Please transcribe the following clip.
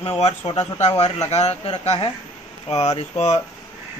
में वायर छोटा छोटा वायर लगा के रखा है और इसको।